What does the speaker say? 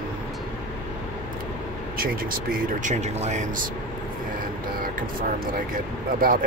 Changing speed or changing lanes, and confirm that I get about